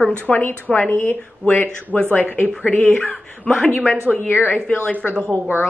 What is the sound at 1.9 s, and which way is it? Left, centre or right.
Speech, centre.